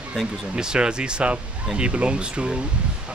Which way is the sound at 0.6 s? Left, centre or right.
Centre.